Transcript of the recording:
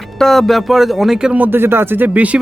একটা ব্যাপার অনেকের মধ্যে যেটা আছে যে বেশি।